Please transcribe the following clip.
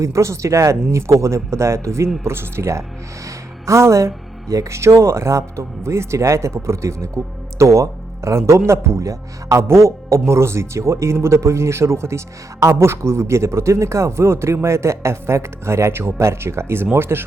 Він просто стріляє, ні в кого не попадає, то він просто стріляє. Але якщо раптом ви стріляєте по противнику, то рандомна пуля або обморозить його, і він буде повільніше рухатись, або ж коли ви б'єте противника, ви отримаєте ефект гарячого перчика і зможете.